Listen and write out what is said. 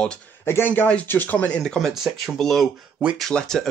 Again, guys, just comment in the comment section below which letter of